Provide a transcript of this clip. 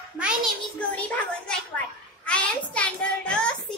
My name is Gauri Bhagwan Gaikwad. I am standard.